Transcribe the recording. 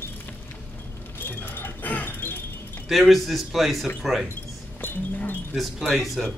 You know, there is this place of praise, this place of